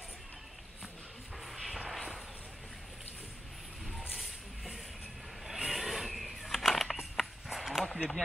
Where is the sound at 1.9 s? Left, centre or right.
Centre.